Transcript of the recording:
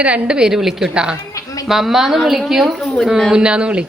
രണ്ടുപേര് വിളിക്കൂട്ടാ. മമ്മാന്ന് വിളിക്കും, മുന്നാന്ന് വിളിക്കും.